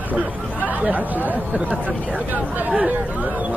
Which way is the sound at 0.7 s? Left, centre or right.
Right.